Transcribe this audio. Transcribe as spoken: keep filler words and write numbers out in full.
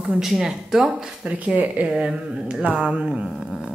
Uncinetto, perché ehm, la,